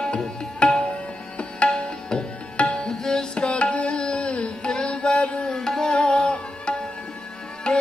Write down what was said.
जिसका दिल दिलबर में हो।